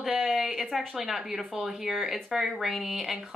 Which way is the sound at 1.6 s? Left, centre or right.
Centre.